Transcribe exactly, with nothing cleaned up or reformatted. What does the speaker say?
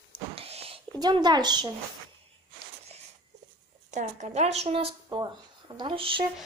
Идем дальше. Так, а дальше у нас кто? А дальше.